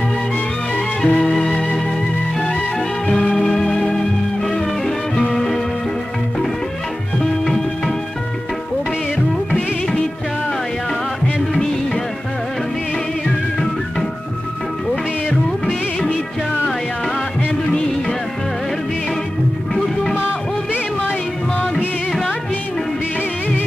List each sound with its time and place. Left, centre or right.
1.0 s music: left
3.1 s music: left
3.3 s music: centre
7.2 s music: centre
15.2 s music of bollywood: centre
19.7 s music: centre